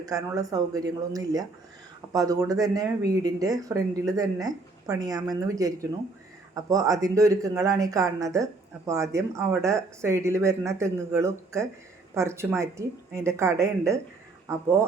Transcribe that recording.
എടുക്കാനുള്ള സൗകര്യങ്ങളൊന്നുമില്ല. അപ്പോൾ അതുകൊണ്ട് തന്നെ വീടിന്റെ ഫ്രണ്ടിൽ തന്നെ പണിയാമെന്ന് വിചാരിക്കുന്നു. അപ്പോൾ അതിന്റെ ഒരുക്കങ്ങളാണ് ഈ കാണുന്നത്. അപ്പോൾ ആദ്യം അവിടെ സൈഡിൽ വരുന്ന തെങ്ങുകളൊക്കെ പറിച്ചു മാറ്റി അതിന്റെ കടയുണ്ട്. അപ്പോൾ.